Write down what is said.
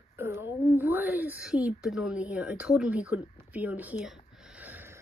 Why has he been on here? I told him he couldn't be on here.